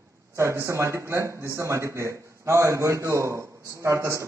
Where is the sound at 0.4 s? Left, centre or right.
Right.